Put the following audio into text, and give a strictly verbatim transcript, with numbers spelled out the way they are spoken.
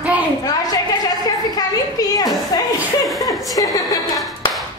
Eu achei que a Jéssica ia ficar limpinha, não sei.